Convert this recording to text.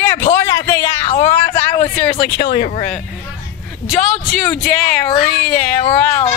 Pour that thing out, or else I will seriously kill you for it. Don't you dare eat it, or else.